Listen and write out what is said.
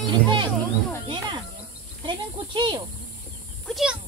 Nena, tráeme un cuchillo. Cuchillo.